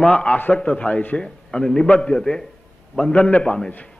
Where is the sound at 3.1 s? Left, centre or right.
Left.